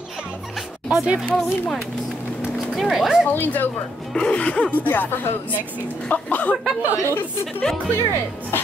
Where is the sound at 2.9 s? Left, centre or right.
Centre.